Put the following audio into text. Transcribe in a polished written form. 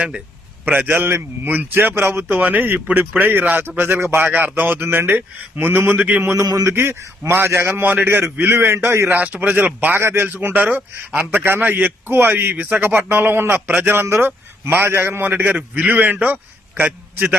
అండి. ప్రజల్ని ముంచే ప్రభుత్వం అని ఇప్పుడిప్పుడే ఈ రాష్ట్ర ప్రజలకు బాగా అర్థమవుతుందండి. ముందు ముందుకి మా జగన్మోహన్ రెడ్డి గారి విలువ ఏంటో ఈ రాష్ట్ర ప్రజలు బాగా తెలుసుకుంటారు. అంతకన్నా ఎక్కువ ఈ విశాఖపట్నంలో ఉన్న ప్రజలందరూ మా జగన్మోహన్ రెడ్డి గారి విలువ ఏంటో ఖచ్చితంగా.